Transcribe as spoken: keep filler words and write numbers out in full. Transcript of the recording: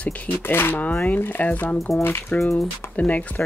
To keep in mind as I'm going through the next thirty.